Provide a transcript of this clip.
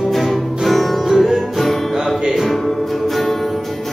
โอเค